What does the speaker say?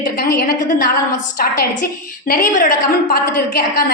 இருக்காங்க. எனக்கு வந்து 4ஆம் மாதம் ஸ்டார்ட் ஆயிடுச்சு. நிறைய பேரோட கமெண்ட் பார்த்துட்டு இருக்கேன். அக்கா.